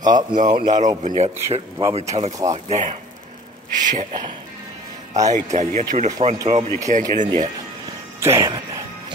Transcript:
Oh, no, not open yet. Shit, probably 10 o'clock. Damn. Shit. I hate that. You get through the front door, but you can't get in yet. Damn it.